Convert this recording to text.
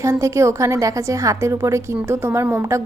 এখান থেকে ওখানে দেখা যায় হাতের উপরে কিন্তু তোমার মোমটা।